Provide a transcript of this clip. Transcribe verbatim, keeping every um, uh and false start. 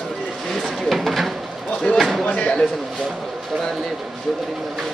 युनिभर्सिटीहरूको लोकेसनको पनि भ्यालुएसन हुन्छ। तपाईँहरूले हिजोको दिनमा चाहिँ।